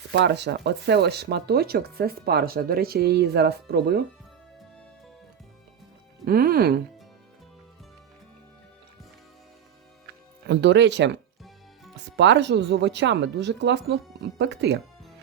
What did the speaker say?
Спаржа. Оце ось шматочок, це спаржа. До речі, я її зараз спробую. До речі, спаржу з овочами дуже класно пекти.